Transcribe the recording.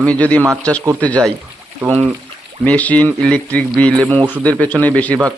আমি যদি মাছ চাষ করতে যাই এবং machine, electric bill এবং ওষুধের পেছনে বেশিরভাগ।